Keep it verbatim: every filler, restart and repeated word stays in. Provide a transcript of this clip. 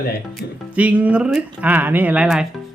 เลย จริงหรือ อ่าอันนี้ไลน์ไลน์